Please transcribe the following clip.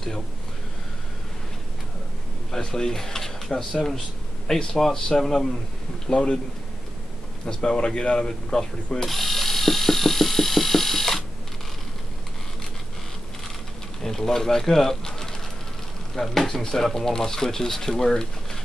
Tilt. Basically, I've got 8 slots, 7 of them loaded. That's about what I get out of it. It drops pretty quick. And to load it back up, I've got mixing set up on one of my switches to where it